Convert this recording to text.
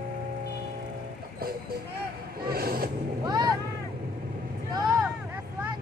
One, two, last one.